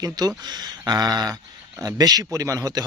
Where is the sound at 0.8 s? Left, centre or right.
Right.